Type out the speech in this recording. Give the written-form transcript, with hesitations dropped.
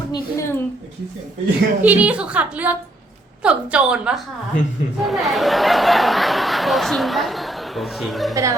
นิดนึง คิดเสียงปี ที่นี่เขาคัดเลือก ส่งโจรปะคะใช่ไหม โกคิงปะ โกคิง เป็นอะไร